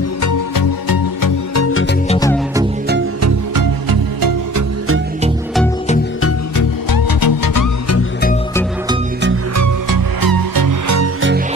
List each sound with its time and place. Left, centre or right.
0.2 s music: left
1.5 s music: left
2.0 s music: centre
3.2 s music: right
3.6 s music: right
6.5 s music: left
9.6 s music: right